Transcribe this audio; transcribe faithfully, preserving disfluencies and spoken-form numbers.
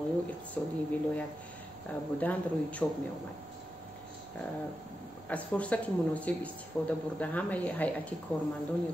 Иқтисодии вилоят буданд, рӯи чоп меомад. Аз фурсати муносиб истифода бурда, ҳамаи ҳайати кормандони.